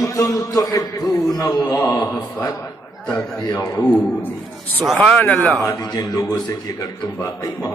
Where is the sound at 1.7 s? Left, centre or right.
Left.